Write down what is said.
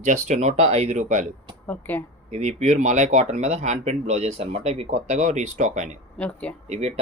Just 105 రూపాయలు. ఇది pure malai cotton మీద hand print blouses అనమాట. ఇవి కొత్తగా రీస్టాక్ అయినాయి. ఇవి.